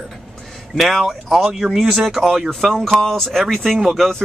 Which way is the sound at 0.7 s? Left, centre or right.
Centre.